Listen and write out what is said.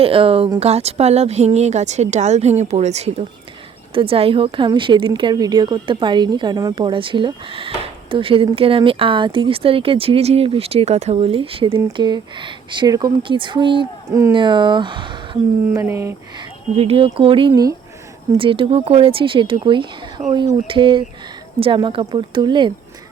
গাছপালা ভেঙে, গাছের ডাল ভেঙে পড়েছিল। তো যাই হোক, আমি সেদিনকে আর ভিডিও করতে পারিনি, কারণ আমার পড়া ছিল। তো সেদিনকে আমি 30 তারিখে ঝিরিঝিরি বৃষ্টির কথা বলি, সেদিনকে সেরকম কিছুই মানে ভিডিও করিনি, যেটুকু করেছি সেটুকুই। ওই উঠে জামা কাপড় তুলে।